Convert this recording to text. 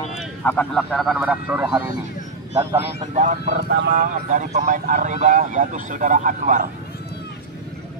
Akan dilaksanakan pada sore hari ini. Dan kali tendangan pertama dari pemain Areba yaitu Saudara Anwar.